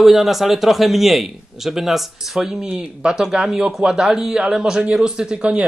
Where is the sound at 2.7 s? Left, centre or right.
Centre.